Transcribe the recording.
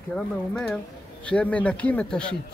כי הרמב"ם אומר שהם מנקים את השיט.